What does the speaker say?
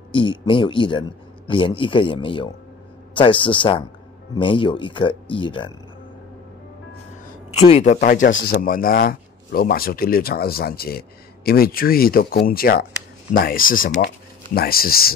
没有一人，连一个也没有，在世上没有一个义人。罪的代价是什么呢？罗马书第6章23节，因为罪的工价乃是什么？乃是死。